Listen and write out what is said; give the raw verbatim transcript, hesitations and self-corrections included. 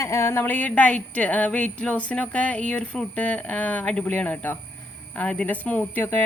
നമ്മൾ ഈ diet wait ലോസിനൊക്കെ ഈ ഒരു ഫ്രൂട്ട് അടിപൊളിയാണ് കേട്ടോ. ഇതിന്റെ സ്മൂത്തിയൊക്കെ.